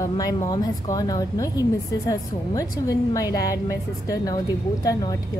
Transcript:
My mom has gone out, no, he misses her so much. When my dad, my sister, now they both are not here.